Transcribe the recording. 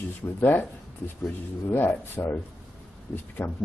With that, this bridges with that, so this becomes